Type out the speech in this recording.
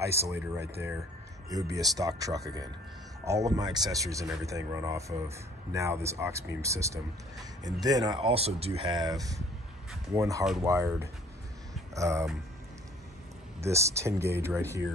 Isolator right there, it would be a stock truck again. All of my accessories and everything run off of now this Auxbeam system. And then I also do have one hardwired, this 10 gauge right here.